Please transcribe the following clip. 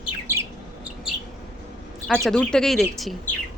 আচ্ছা, দূর থেকেই দেখছি।